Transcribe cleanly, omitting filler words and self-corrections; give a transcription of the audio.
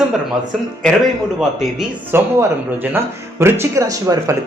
December మాసం 23వ తేదీ సోమవారం రోజున వృశ్చిక రాశి వారి ఫలితాలు.